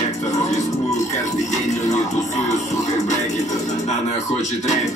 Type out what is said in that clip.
Рискую каждый день, но не тусую, сука, брекетов. Она хочет рэп.